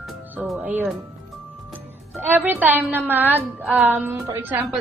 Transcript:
So, ayun. So, every time na for example,